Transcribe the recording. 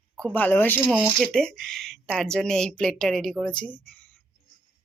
খুব ভালোবাসে মোমো খেতে, তার জন্য এই প্লেটটা রেডি করেছি।